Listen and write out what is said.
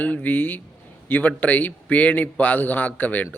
கல்வி இவற்றை பேணி பாதுகாக்க வேண்டும்.